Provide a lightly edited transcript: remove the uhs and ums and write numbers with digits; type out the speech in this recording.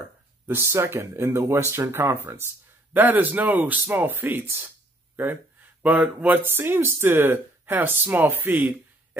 the second in the Western Conference. That is no small feat, okay? But what seems to have small feet